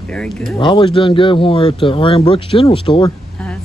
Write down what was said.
Very good. We're always doing good when we're at the R.M. Brooks General Store. That's